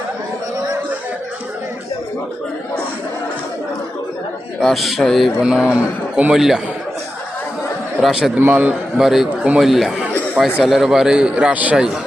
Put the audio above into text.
রাজশাহী বনাম কুমিল্লা, রাশেদ মাল বাড়ি কুমিল্লা, ফয়সালের বাড়ি রাজশাহী।